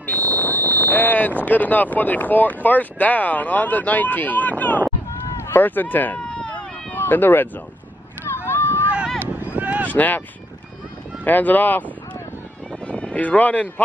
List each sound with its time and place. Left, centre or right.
0.0 s speech: left
6.1 s a sound: centre
6.9 s speech: left
8.4 s run: left
9.2 s a sound: right
9.8 s speech: left
11.2 s speech: left